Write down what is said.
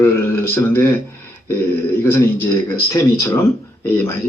쓰는데 이것은 이제 그 STEMI처럼 AMI.